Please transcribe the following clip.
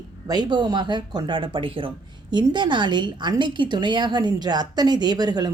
வைபவமாக கொண்டாடப்படுகிறோம். இந்த நாளில் அன்னைக்கு துணையாக நின்ற அத்தனை தேவர்களும்.